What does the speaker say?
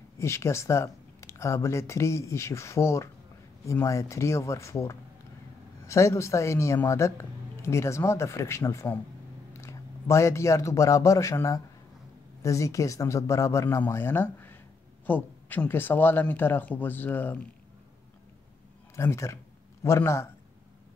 ایش که استه بله 3، ایش 4، ای مایه 3 over 4. صحیح دوستا، اینی آمدک گیر از ما د fractional form. باید ای هر دو برابر شنه، د زی case دمزد برابر نمایه نه. خو چونکه سوال امی تره، خو باز امی تر، ورنه.